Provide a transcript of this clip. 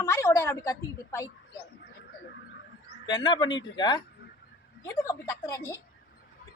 மாதிரி ஓடாரு அப்படி கத்திக்கிட்டு பைத்தியம். இப்ப என்ன பண்ணிட்டு இருக்க? எதுக்கு அப்படி கத்துற நீ?